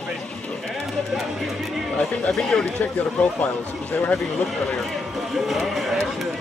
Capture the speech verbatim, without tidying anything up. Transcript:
I think I think they already checked the other profiles because they were having a look earlier.